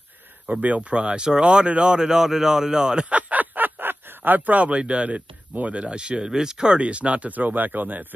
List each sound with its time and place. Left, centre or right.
0.5 s speech: right
0.7 s speech: right
3.1 s a sound: right
5.5 s speech: right